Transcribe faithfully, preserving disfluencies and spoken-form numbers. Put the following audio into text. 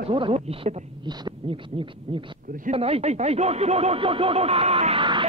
そうだ、必死で必死で肉肉肉苦しいないないない。